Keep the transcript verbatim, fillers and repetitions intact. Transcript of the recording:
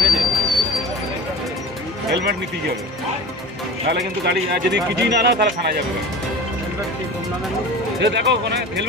Helmet নিতেই হবে, নাহলে কিন্তু গাড়ি যদি কিছুই না না তাহলে থানায় যাবে। দেখো ওখানে।